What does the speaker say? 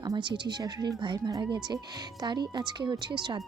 আমার জেঠি শাশুড়ির ভাই মারা গেছে, তারই আজকে হচ্ছে শ্রাদ্ধ।